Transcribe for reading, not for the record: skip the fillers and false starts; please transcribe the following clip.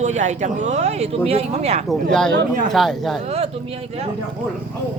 ตัวใหญ่จังเลยตัวเมียอีกมั้งเนี่ย ตัวใหญ่ใช่ใช่ เออตัวเมียอีกแล้ว เดี๋ยวโอ้เอา